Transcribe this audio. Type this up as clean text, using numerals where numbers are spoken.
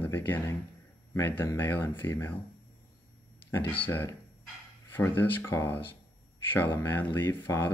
The beginning made them male and female? And he said, For this cause shall a man leave father